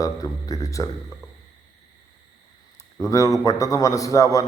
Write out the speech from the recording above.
യാഥാർത്ഥ്യം തിരിച്ചറിയുക. ഇത് നിങ്ങൾക്ക് പെട്ടെന്ന് മനസ്സിലാവാൻ.